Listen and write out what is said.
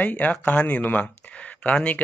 या कहानी नुमा। कहानी।